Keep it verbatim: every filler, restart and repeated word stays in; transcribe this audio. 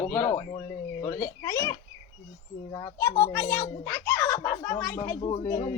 કરો. છોડ દે. એ બોકડિયા ઉઠા કે આવા ભમ ભમ મારી ખાઈ ગયું છે.